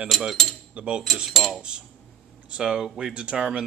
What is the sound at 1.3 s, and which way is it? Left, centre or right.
Cutlery, centre.